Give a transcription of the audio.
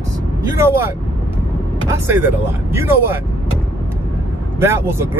You know what? I say that a lot. You know what? That was a great